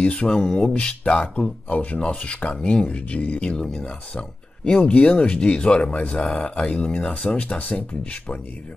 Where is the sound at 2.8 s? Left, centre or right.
Left.